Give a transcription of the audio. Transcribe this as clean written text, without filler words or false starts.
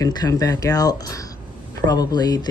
And come back out probably.